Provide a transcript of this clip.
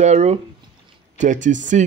0 36.